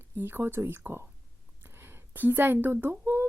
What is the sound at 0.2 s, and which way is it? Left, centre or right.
Speech, right.